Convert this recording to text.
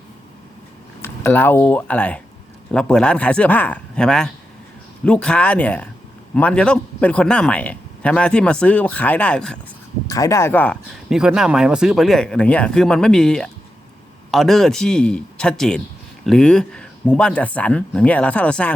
เราอะไร เราเปิดร้านขายเสื้อผ้าใช่ไหม ลูกค้าเนี่ย มันจะต้องเป็นคนหน้าใหม่ใช่ไหมที่มาซื้อขายได้ ขายได้ก็มีคนหน้าใหม่มาซื้อไปเรื่อยอย่างเงี้ยคือมันไม่มี ออเดอร์ที่ชัดเจน หรือหมู่บ้านจัดสรรอย่างเงี้ยเราถ้าเราสร้าง